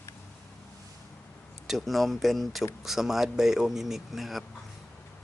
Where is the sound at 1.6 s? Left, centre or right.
Centre.